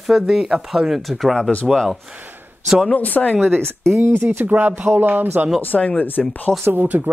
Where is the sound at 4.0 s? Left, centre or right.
Right.